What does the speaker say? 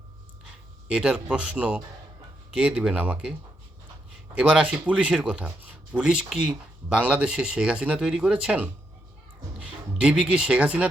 এটার প্রশ্ন কে দিবেন আমাকে? এবার আসি পুলিশের কথা। পুলিশ কি বাংলাদেশে শেখ হাসিনা তৈরি করেছেন? ডিবি কি শেখ হাসিনা?